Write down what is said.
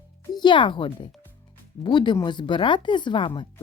Ягоди. Будемо збирати з вами.